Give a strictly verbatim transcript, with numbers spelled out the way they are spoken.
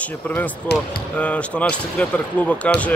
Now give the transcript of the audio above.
Prvenstvo, što naš sekretar kluba kaže,